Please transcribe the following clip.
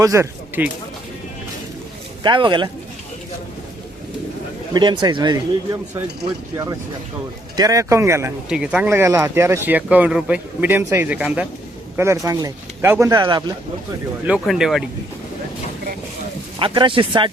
हो सर, ठीक. काय बघायला मीडियम साईज मध्ये? मीडियम साईज मध्ये 1351. 1351 गेला. ठीक आहे, चांगला गेला हा. 1351 रुपये. मीडियम साईज आहे कांदा, कलर चांगला आहे. गाव कोणता दादा आपलं? लोखंडेवाडी. 1160.